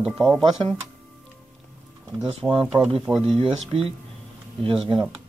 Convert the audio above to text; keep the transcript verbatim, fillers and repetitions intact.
The power button. This one probably for the U S B. You're just gonna